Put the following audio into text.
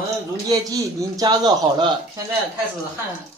我们熔接机已经加热好了，现在开始焊。